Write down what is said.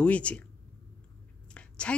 노이즈.